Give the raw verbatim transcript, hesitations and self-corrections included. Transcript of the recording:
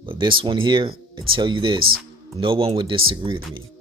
But this one here, I tell you this, no one would disagree with me.